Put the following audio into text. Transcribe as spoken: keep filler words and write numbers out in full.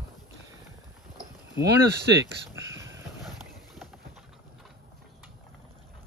One of six.